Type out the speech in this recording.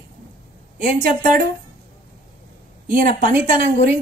ఏం చెప్తాడు ఈయన పనితనం గురించి?